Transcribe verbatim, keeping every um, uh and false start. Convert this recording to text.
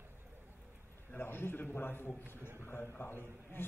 Alors juste pour info, puisque je peux quand même parler du